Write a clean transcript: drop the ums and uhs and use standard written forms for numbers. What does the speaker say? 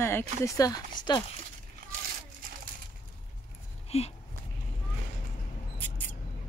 Because it's stuff.